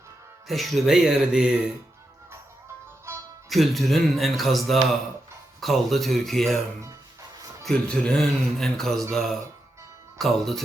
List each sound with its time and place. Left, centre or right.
0.4 s speech: centre
3.5 s speech: centre
7.6 s speech: centre